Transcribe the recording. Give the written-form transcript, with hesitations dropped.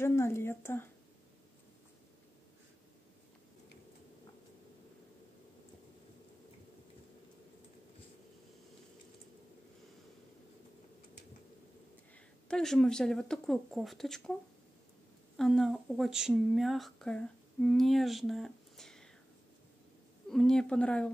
На лето. Также мы взяли вот такую кофточку. Она очень мягкая, нежная. Мне понравился.